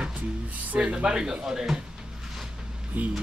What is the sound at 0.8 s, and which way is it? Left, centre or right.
Speech, right.